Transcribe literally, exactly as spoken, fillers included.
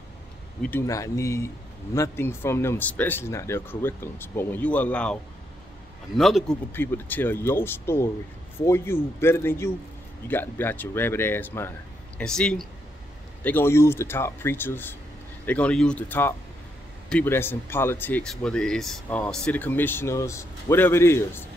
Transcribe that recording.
We do not need nothing from them, especially not their curriculums. But when you allow another group of people to tell your story for you better than you, you got to be out your rabbit ass mind. And see, they're gonna use the top preachers. They're gonna use the top people that's in politics, whether it's uh, city commissioners, whatever it is.